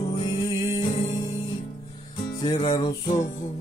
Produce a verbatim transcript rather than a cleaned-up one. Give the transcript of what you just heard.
Huir. Cierra los ojos.